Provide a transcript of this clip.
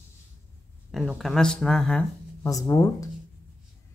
انه كمشناها مزبوط.